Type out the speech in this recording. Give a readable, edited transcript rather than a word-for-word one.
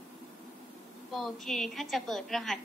โอเคค่ะจะเปิดรหัส